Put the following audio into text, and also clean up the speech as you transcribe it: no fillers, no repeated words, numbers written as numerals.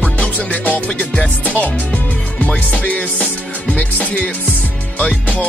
Producing they off of your desktop. MySpace, mixtapes, iPod.